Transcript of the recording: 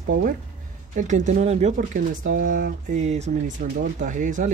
Power. El cliente no la envió porque no estaba suministrando voltaje. Sale.